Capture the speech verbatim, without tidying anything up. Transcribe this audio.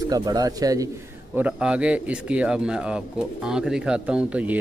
इसका बड़ा अच्छा है जी। और आगे इसकी अब मैं आपको आंख दिखाता हूँ तो ये।